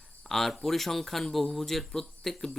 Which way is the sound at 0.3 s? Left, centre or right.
Centre.